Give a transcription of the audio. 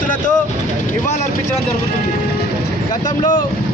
నివాళులర్పించడం జరుగుతుంది. గతంలో